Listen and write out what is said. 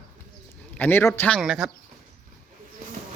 อันนี้รถช่างนะครับ